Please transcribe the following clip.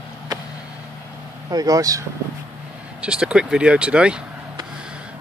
Hey guys, just a quick video today.